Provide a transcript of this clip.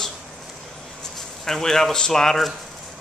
And we have a slider.